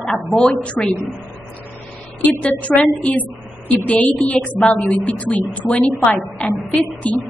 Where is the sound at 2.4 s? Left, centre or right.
Centre.